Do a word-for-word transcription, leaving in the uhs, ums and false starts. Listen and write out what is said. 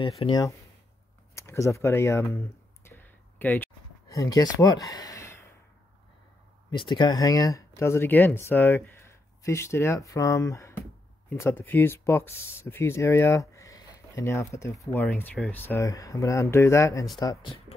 For now, because I've got a um, gauge. And guess what? Mister Coathanger does it again. So fished it out from inside the fuse box, the fuse area, and now I've got the wiring through. So I'm gonna undo that and start.